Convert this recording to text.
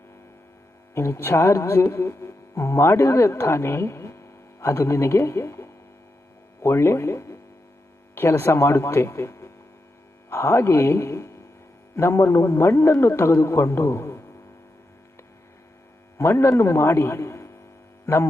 ನೀನು ಚಾರ್ಜ್ ಮಾಡಿದರೆ ತಾನೇ ಅದು ನಿನಗೆ ಒಳ್ಳೆ ಕೆಲಸ ಮಾಡುತ್ತೆ. ಹಾಗೆ ನಮ್ಮನ್ನು ಮಣ್ಣನ್ನು ತೆಗೆದುಕೊಂಡು ಮಣ್ಣನ್ನು ಮಾಡಿ ನಮ್ಮ.